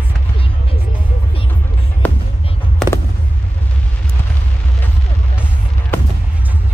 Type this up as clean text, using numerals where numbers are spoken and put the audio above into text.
Theme, is this the theme from Stranger Things? They're still the best. Yeah.